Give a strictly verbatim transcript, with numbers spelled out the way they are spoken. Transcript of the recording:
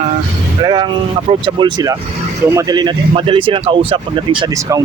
Talagang approachable sila. So madali natin, madali silang kausap pagdating sa discount.